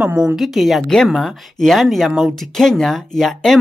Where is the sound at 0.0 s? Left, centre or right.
Right.